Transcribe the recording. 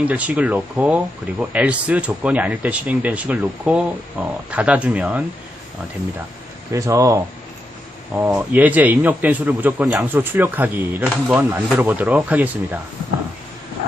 될 식을 넣고 그리고 else 조건이 아닐 때 실행될 식을 넣고 닫아주면 됩니다. 그래서 예제 입력된 수를 무조건 양수로 출력하기를 한번 만들어 보도록 하겠습니다.